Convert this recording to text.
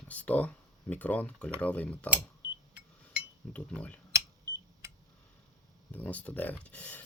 100 мікрон кольоровий метал. Ну, тут 0. 99.